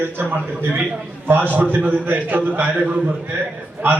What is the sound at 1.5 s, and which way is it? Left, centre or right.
Speech, right.